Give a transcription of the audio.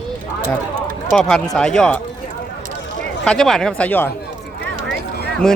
ครับพ่อพันธุ์สายย่อ ขายจังหวัดนะครับสายย่อ